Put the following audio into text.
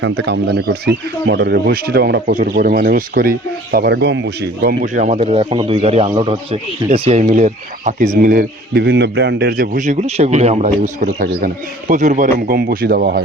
এখান থেকে আমদানি করছি। মটরের ভুসিটাও আমরা প্রচুর পরিমাণে ইউজ করি। তারপরে গম ভুসি আমাদের এখনও 2 গাড়ি আনলোড হচ্ছে। এসিআই মিলের, আকিজ মিলের বিভিন্ন ব্র্যান্ডের যে ভুসিগুলো সেগুলো আমরা ইউজ করে থাকি। এখানে প্রচুর পরিমাণে গম ভুসি দেওয়া হয়।